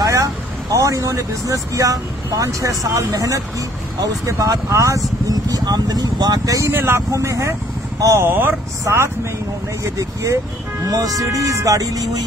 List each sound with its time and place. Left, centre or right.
0.0 s speech: right
5.3 s speech: right
6.7 s speech: right
7.1 s speech: right
8.2 s speech: right